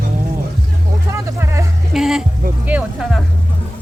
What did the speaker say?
5,000원도 팔아요. 두 개 5,000원.